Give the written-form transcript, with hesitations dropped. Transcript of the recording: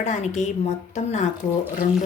మొత్తం నాకు 2.